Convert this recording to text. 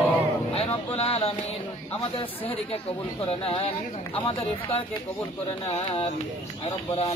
আয় রব্বুল আলামিন, আমাদের সেহরিকে কবুল করে নেন, আমাদের ইফতারকে কবুল করে নেন। আয় রব্বুল।